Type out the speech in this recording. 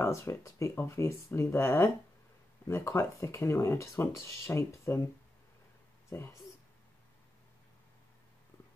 For it to be obviously there, and they're quite thick anyway. I just want to shape them. This.